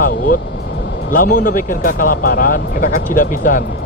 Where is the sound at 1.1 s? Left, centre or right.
Left.